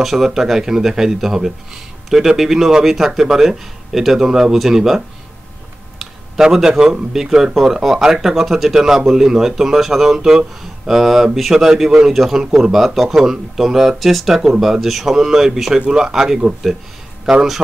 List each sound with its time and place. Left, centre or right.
0.0 s speech: centre
5.9 s a sound: centre
7.1 s speech: centre
12.4 s speech: centre
12.7 s speech: centre